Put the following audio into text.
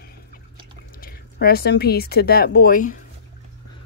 Rest in peace to that boy.